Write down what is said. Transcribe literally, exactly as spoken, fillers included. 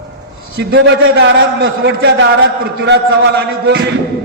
सिद्धोबाच्या दारात, म्हसवडच्या दारात पृथ्वीराज चव्हाण आणि गोरे.